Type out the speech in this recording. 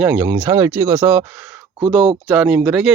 영상을 찍어서 구독자님들에게.